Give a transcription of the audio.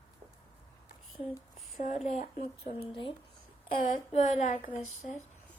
Şunu şöyle yapmak zorundayım. Evet, böyle arkadaşlar.